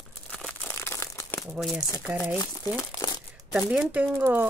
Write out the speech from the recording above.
Voy a sacar a este. También tengo